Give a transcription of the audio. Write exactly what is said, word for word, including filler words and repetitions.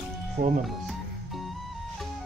Four members.